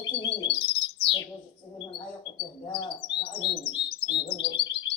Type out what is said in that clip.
هي قالت لي تسلم معايا، قلت له لا بعد مني أنا غير.